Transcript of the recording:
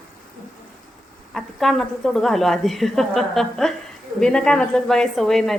आता कानातलं तेवढं घालू आधी, बिना कानातलंच बघायची सवय नाही.